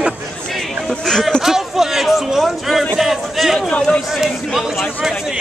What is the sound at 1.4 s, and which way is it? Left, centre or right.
Speech, centre.